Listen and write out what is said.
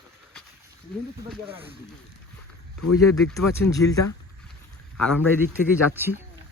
তো ওই যে দেখতে পাচ্ছেন ঝিলটা, আর আমরা এদিক থেকেই যাচ্ছি।